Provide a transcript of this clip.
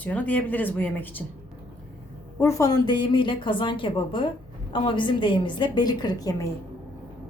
Diyebiliriz bu yemek için. Urfa'nın deyimiyle kazan kebabı ama bizim deyimizle beli kırık yemeği.